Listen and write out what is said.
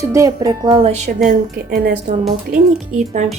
Сюди я переклала щоденники NS Normal Clinic і Time.